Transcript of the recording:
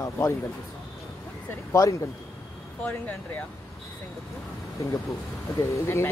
Foreign countries. Sorry? Foreign country. Foreign country, Singapore. Singapore. Okay.